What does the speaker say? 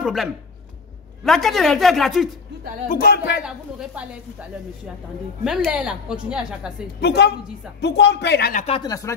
Problème. La carte d'identité est gratuite. Tout à l'heure, pourquoi on paye? Là, vous n'aurez pas l'air tout à l'heure, monsieur, attendez. Même l'air là, continuez à jacasser. Pourquoi on paye la carte nationale?